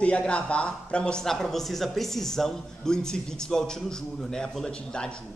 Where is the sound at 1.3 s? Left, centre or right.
Centre.